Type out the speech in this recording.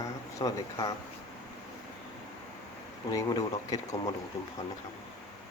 สวัสดีครับ วันนี้มาดูล็อกเก็ตกรมหลวงชุมพรนะครับ